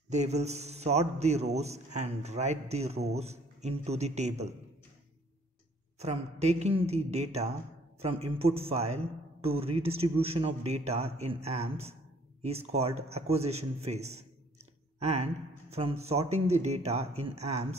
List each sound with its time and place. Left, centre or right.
0.1 s a man's voice: right
5.9 s a man's voice: right